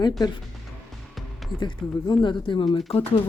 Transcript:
Najpierw i tak to wygląda. Tutaj mamy kotły.